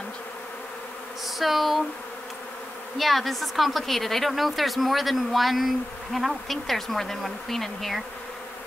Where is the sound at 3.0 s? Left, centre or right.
Centre.